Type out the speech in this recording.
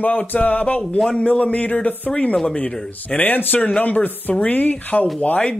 About 1 millimeter to 3 millimeters. And answer number 3, how wide